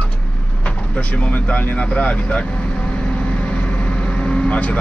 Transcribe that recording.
To się momentalnie naprawi, tak? Macie tam.